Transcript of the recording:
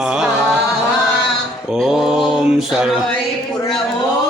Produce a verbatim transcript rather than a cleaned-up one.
ઓમ સર્વ. પૂર્ણ.